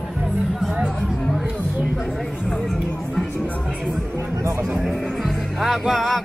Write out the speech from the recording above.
Água, água.